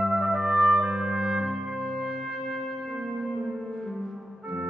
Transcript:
(no speech)